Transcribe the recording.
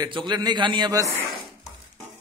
Chocolate नहीं खानी है बस।